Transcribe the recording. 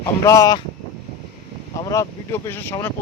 আমরা আমরা বিডিও অফিসের সামনে।